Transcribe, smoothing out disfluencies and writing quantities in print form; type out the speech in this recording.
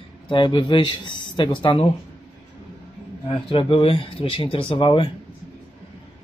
Tak jakby wyjść z tego stanu, które były, które się interesowały.